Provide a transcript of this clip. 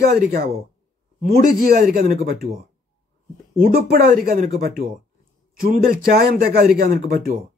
ാതിരിക്കാവോ? മുടി ചീകാതിരിക്കാൻ നിനക്ക് പറ്റുമോ? ഉടുപ്പിടാതിരിക്കാൻ നിനക്ക് പറ്റുമോ? ചുണ്ടിൽ ചായം തേക്കാതിരിക്കാൻ നിനക്ക് പറ്റുമോ?